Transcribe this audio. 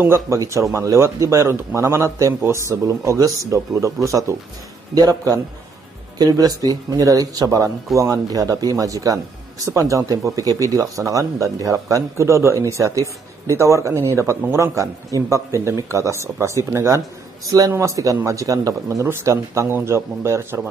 Tunggak bagi caruman lewat dibayar untuk mana-mana tempoh sebelum Ogos 2021. Diharapkan KWSP menyedari cabaran kewangan dihadapi majikan sepanjang tempoh PKP dilaksanakan dan diharapkan kedua-dua inisiatif ditawarkan ini dapat mengurangkan impak pandemik ke atas operasi perniagaan selain memastikan majikan dapat meneruskan tanggungjawab membayar caruman.